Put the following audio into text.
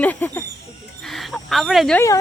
આપણે જોઈએ.